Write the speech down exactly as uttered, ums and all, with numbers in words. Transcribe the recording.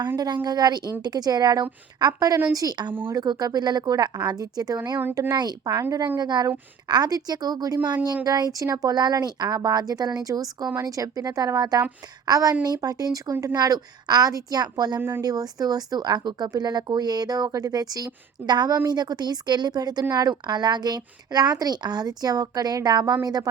పాండురంగ గారి ఇంటికి చేరాడు. అప్పటి నుంచి ఆ మూడు కుక్క పిల్లలు కూడా ఆదిత్యతోనే ఉంటున్నాయి. పాండురంగ గారు ఆదిత్యకు గుడిమాన్యంగా ఇచ్చిన పొలాలని ఆ బాధ్యతలని చూసుకోమని చెప్పిన తర్వాత అవన్నీ పట్టించుకుంటున్నాడు. ఆదిత్య పొలం నుండి వస్తూ వస్తూ ఆ కుక్క పిల్లలకు ఏదో ఒకటి తెచ్చి డాబా మీదకు తీసుకెళ్ళి పెడుతున్నాడు. అలాగే రాత్రి ఆదిత్య ఒక్కడే డాబా మీద.